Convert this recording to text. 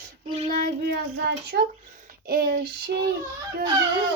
Bunlar biraz daha çok şey gördüğünüz.